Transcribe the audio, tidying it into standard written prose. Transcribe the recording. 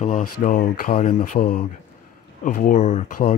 A lost dog caught in the fog of war, clogged.